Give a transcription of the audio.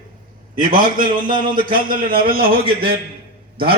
ಈ ಭಾಗದಲ್ಲಿ ಒಂದಾನೊಂದು ಕಾಲದಲ್ಲಿ ನಾವೆಲ್ಲ ಹೋಗಿದ್ದೆ.